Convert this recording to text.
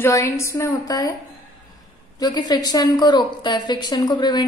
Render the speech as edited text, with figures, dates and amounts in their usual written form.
Joints में होता है, जो कि फ्रिक्शन को रोकता है, फ्रिक्शन को प्रिवेंट।